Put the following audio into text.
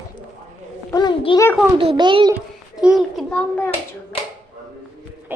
Bunun direk olduğu belli değil ki, lamba yanacak.